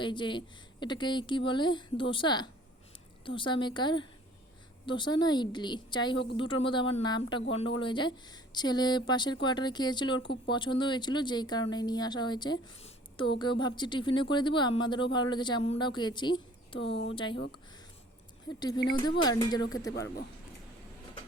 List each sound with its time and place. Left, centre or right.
0.0 s speech: centre
18.4 s speech: centre